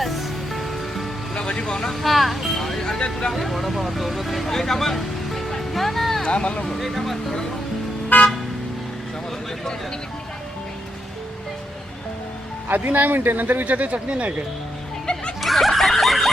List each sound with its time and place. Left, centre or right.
0.0 s music: centre
1.4 s speech: left
1.9 s speech: centre
2.6 s speech: centre
3.0 s speech: left
3.3 s speech: centre
4.4 s music: centre
6.2 s speech: left
6.7 s speech: centre
12.7 s a man's voice: right
13.7 s speech: right
15.0 s speech: left
15.4 s snicker: centre